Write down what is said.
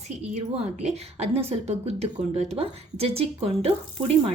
ಇರುವಾಗಲೇ ಅದನ್ನ ಸ್ವಲ್ಪ ಗುದ್ದುಕೊಂಡು ಅಥವಾ ಜಜ್ಜಿಕೊಂಡು ಪುಡಿ.